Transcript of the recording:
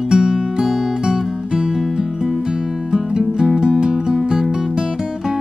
(no speech)